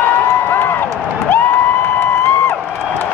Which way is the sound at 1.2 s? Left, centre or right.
Left.